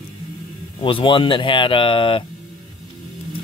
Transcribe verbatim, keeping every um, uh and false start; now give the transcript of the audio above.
Was one that had a